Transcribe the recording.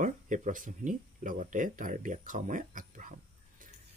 সেই প্ৰশ্নখিনি লগতে তাৰ ব্যাখ্যাও মই আগবঢ়াম।